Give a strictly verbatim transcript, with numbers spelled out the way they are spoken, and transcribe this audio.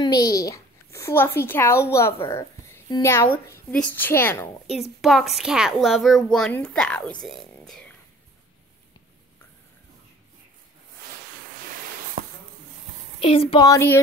Me, Fluffy Cow Lover. Now this channel is Boxcat Lover one thousand. His body is